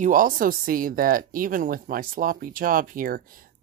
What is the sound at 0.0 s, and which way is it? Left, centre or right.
Speech, right.